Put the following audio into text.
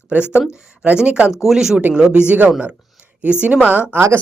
ప్రస్తుతం రజనీకాంత్ కూలీ షూటింగ్లో బిజీగా ఉన్నారు. ఈ సినిమా ఆగస్టు